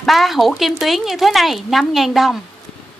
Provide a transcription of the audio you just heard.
Ba hũ kim tuyến như thế này 5.000 đồng.